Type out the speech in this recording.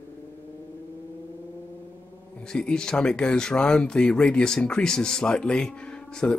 You see, each time it goes round, the radius increases slightly so that